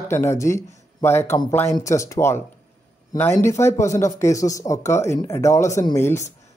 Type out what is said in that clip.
Energy by a compliant chest wall. 95% of cases occur in adolescent males.